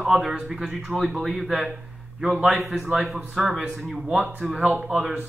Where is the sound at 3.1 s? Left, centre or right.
Centre.